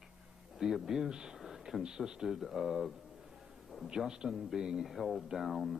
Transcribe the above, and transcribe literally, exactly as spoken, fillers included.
The abuse consisted of Justin being held down.